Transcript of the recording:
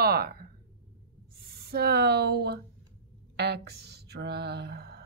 Are so extra.